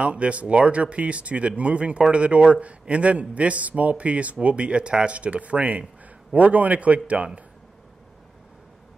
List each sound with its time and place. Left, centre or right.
0.0 s a man's voice: right